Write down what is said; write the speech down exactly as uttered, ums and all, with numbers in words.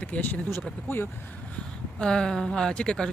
Я ще не дуже практикую. Е, А тільки кажуть.